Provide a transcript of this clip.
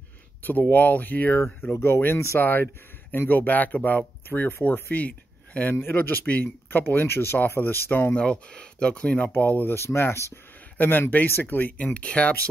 to the wall here. It'll go inside and go back about 3 or 4 feet, and it'll just be a couple inches off of the stone. They'll clean up all of this mess and then basically encapsulate.